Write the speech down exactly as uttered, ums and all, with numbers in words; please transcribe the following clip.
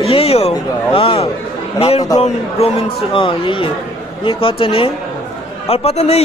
यही हो। हाँ, मेयर ब्राउन ब्रोमिन, हाँ यही है, ये कटन है और पता नहीं।